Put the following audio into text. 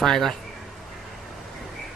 Coi.